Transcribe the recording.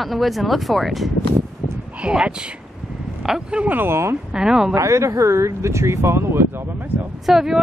Out in the woods and look for it. Hatch. I could have went alone. I know, but I had heard the tree fall in the woods all by myself. So if you